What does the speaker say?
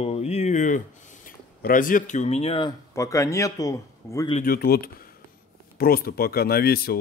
И розетки у меня пока нету. Выглядит вот просто пока навесил.